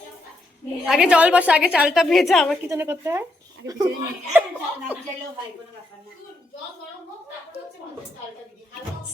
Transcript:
আগে জল বসা, আগে চালটা ভেজা, আবার কি যেন করতে হয়।